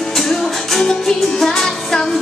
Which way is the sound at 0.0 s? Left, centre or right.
Centre.